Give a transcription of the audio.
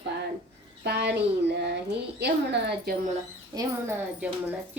पाणी, पाणी नाही यमुना जमुना, यमुना जमुना.